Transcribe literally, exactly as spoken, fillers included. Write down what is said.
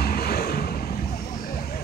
(no speech)